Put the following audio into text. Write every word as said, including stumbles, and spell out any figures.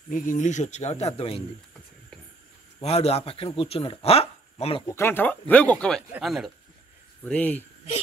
మీకు ఇంగ్లీష్ వచ్చు కాబట్టి అర్థమైంది. వాడు ఆ పక్కన కూర్చున్నాడు. మమ్మల్ని కుక్కలంటావా, నువ్వే కుక్కవే అన్నాడు. ఒరేయ్.